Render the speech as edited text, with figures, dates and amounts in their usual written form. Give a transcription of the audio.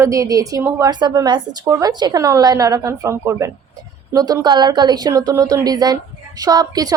দিয়ে দিয়েছি। ইমো হোয়াটসঅ্যাপে মেসেজ করবেন, সেখানে online order confirm করবেন। নতুন কালার কালেকশন, নতুন নতুন ডিজাইন সব কিছু।